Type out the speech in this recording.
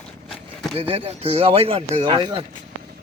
เดี๋ยวถือเอาไว้ก่อนถือเอาไว้ก่อน